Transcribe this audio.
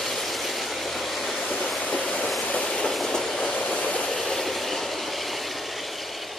(no speech)